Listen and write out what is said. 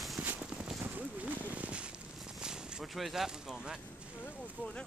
Which way is that one going, Matt? That one's going that